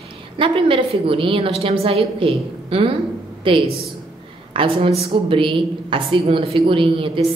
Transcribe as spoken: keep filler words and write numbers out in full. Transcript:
Na primeira figurinha, nós temos aí o quê? Um terço. Aí vocês vão descobrir a segunda figurinha, a terceira.